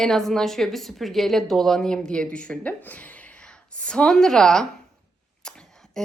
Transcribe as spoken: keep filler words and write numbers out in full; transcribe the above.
En azından şöyle bir süpürgeyle dolanayım diye düşündüm. Sonra.